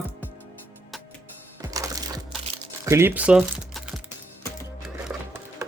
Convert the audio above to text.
Кліпса.